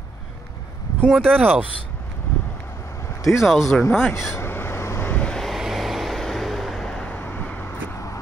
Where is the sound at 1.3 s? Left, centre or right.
Right.